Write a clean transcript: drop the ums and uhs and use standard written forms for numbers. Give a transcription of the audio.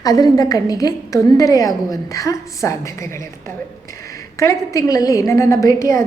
ಅದರಿಂದ ಕಣ್ಣಿಗೆ ತೊಂದರೆಯಾಗುವಂತಹ ಸಾಧ್ಯತೆಗಳಿರ್ತವೆ. ಕಳೆದ ತಿಂಗಳಲ್ಲಿ ನನ್ನನ್ನು ಭೇಟಿಯಾದ.